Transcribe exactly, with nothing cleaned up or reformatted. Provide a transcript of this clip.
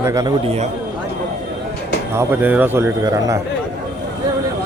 இந்த கண்ணுக்குட்டிங்க நாற்பத்தஞ்சு ரூபா சொல்லிட்டு இருக்காரு அண்ணா.